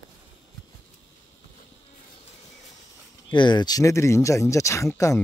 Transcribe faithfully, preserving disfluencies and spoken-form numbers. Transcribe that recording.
예, 지네들이 인자 인자 잠깐.